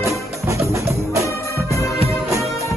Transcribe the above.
(no speech)